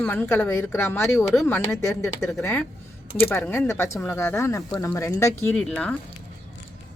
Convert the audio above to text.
மண் கலவை இருக்கிற மாதிரி ஒரு மண்ணை தேர்ந்தெடுத்துருக்கிறேன். இங்கே பாருங்கள், இந்த பச்சை மிளகா தான் இப்போ நம்ம ரெண்டாக கீறிடலாம்.